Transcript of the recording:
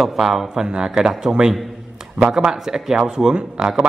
Vào phần cài đặt cho mình và các bạn sẽ kéo xuống, các bạn.